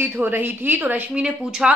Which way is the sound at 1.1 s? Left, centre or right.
Centre.